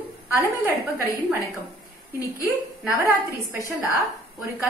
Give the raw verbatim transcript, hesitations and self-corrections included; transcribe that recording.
அலமேலு அடுப்பங்கரையின் வணக்கம். இன்னைக்கு நவராத்திரி ஸ்பெஷலா ஒரு.